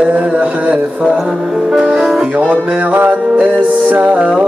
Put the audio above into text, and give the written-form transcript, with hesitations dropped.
יחפה, כי עוד מעט אשא.